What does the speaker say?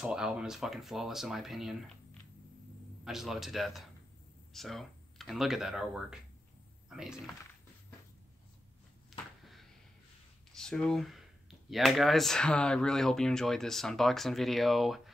Whole album is fucking flawless in my opinion. I just love it to death. So, and look at that artwork. Amazing. So, yeah, guys, I really hope you enjoyed this unboxing video.